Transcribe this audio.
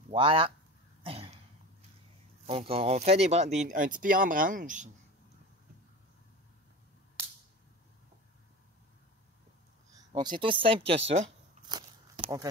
Voilà. Donc, on fait un tipi en branche. Donc, c'est aussi simple que ça. On fait